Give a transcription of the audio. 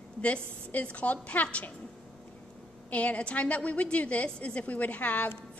This is called patching. And a time that we would do this is if we would have